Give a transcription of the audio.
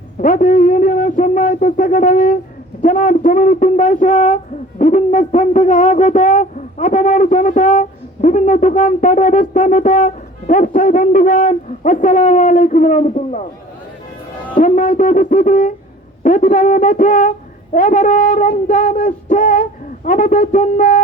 গাতী ইউনিয়নের সম্মানিত সেক্রেটারি জনাব জমির উদ্দিন ভাই সহ বিভিন্ন স্থান থেকে আগত আপামর জনতা, বিভিন্ন দোকানপাটে অবস্থানরত ব্যবসায়ী বন্ধুগণ, আসসালামু আলাইকুম রহমতুল্লাহ। সম্মানিত উপস্থিতি, প্রতিবারের মতো এবারও রমজান এসছে আমাদের জন্য।